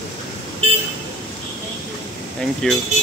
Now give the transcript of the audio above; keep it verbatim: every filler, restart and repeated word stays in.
Thank you.